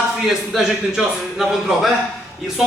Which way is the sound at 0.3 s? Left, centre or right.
Centre.